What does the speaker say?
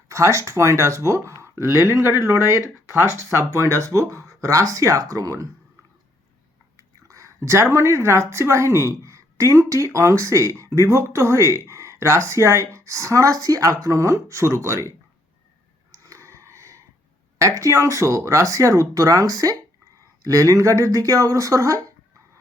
First point আসবো, লেনিনগ্রাডের লড়াইয়ের first sub point আসবো, রাশিয়া আক্রমণ। জার্মানির নাৎসি বাহিনী তিনটি অংশে বিভক্ত হয়ে রাশিয়ায় সাঁড়াশি আক্রমণ শুরু করে। একটি অংশ রাশিয়ার উত্তরাংশে লেনিনগ্রাডের দিকে অগ্রসর হয়।